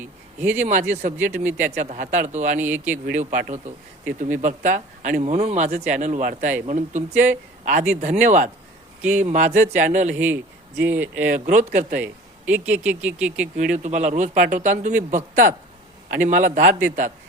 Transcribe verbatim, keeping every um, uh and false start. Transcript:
हे जे माझे सब्जेक्ट मी त्याच्यात हाताळतो आणि एक एक व्हिडिओ पाठवतो, ते तुम्ही बघता आणि म्हणून माझं चॅनल वाढत आहे. म्हणून तुमचे आधी धन्यवाद की माझं चॅनल हे जे ग्रोथ करत आहे. एक एक एक एक एक एक व्हिडिओ तुम्हाला रोज पाठवतो आणि तुम्ही बघतात आणि मला दाद देतात.